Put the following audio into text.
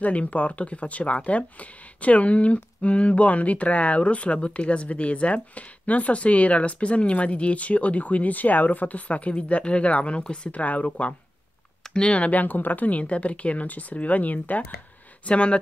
Dall'importo che facevate. C'era un buono di 3 euro sulla bottega svedese. Non so se era la spesa minima di 10 o di 15 euro, fatto sta che vi regalavano questi 3 euro qua. Noi non abbiamo comprato niente perché non ci serviva niente. Siamo andati